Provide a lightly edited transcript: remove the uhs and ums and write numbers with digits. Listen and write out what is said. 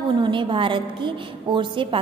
उन्होंने भारत की ओर से।